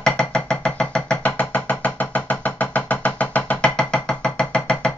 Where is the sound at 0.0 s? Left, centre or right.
Centre.